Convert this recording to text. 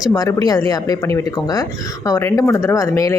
மறுபடியும் அதிலே அப்ளை பண்ணி விட்டுக்கோங்க. ஒரு 2-3 தடவை அது மேலே.